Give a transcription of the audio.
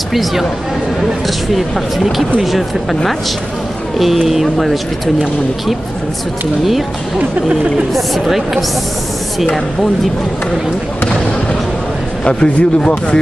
Plaisir. Je fais partie de l'équipe, mais je ne fais pas de match. Et moi, je vais tenir mon équipe, la soutenir. Et c'est vrai que c'est un bon début pour nous. Un plaisir de voir ces